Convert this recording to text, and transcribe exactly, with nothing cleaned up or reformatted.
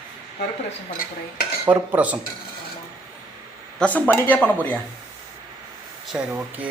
பருப்பு ரசம் பண்ண போகிறேன். பருப்பு ரசம். ஆமாம். ரசம் பண்ணிட்டே பண்ண போறியா? சரி, ஓகே.